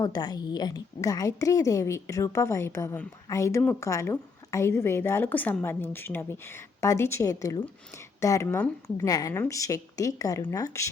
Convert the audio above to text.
అవుతాయి అని. గాయత్రీదేవి రూపవైభవం: 5 ముఖాలు 5 వేదాలకు సంబంధించినవి. 10 చేతులు ధర్మం, జ్ఞానం, శక్తి, కరుణ,